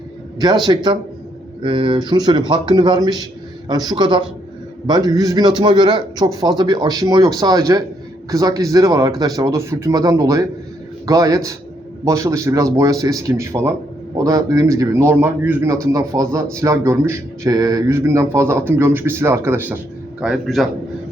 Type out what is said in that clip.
Gerçekten şunu söyleyeyim, hakkını vermiş. Yani şu kadar bence 100 bin atıma göre çok fazla bir aşınma yok. Sadece kızak izleri var arkadaşlar. O da sürtünmeden dolayı gayet başarılı işte, biraz boyası eskimiş falan. O da dediğimiz gibi normal 100 bin atımdan fazla silah görmüş. 100 binden fazla atım görmüş bir silah arkadaşlar. Gayet güzel.